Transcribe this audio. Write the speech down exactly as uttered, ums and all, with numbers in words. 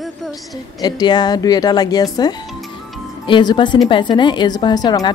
এতিয়া দুই এটা লাগি আছে। এইজোপা চিনি পাইছেনে? এইজোপা হৈছে ৰঙা।